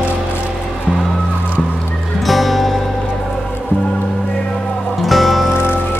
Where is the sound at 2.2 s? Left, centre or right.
Centre.